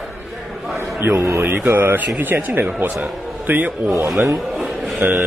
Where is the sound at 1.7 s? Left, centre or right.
Right.